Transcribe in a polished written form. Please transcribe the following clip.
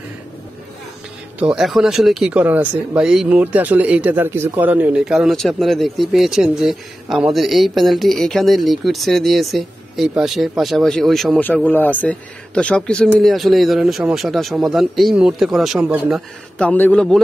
তো এখন আসলে কি করার আছে বা এই মুহূর্তে আসলে এইটা তার কিছু করণীয় নেই, কারণ হচ্ছে আপনারা দেখতেই পেয়েছেন যে আমাদের এই প্যানেলটি এখানে লিকুইড ছেড়ে দিয়েছে এই পাশে, পাশাপাশি ওই সমস্যাগুলো আছে। তো সব কিছু মিলিয়ে আসলে এই ধরনের সমস্যাটা সমাধান এই মুহূর্তে করা সম্ভব না। তো আমরা এগুলো বলে